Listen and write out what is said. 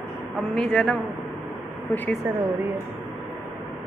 अम्मी जो है ना खुशी से रो रही है।